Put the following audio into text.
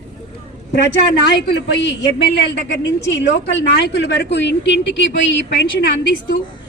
ప్రజా నాయకులు పోయి ఎమ్మెల్యేల దగ్గర నుంచి లోకల్ నాయకుల వరకు ఇంటింటికి పోయి ఈ పెన్షన్ అందిస్తూ.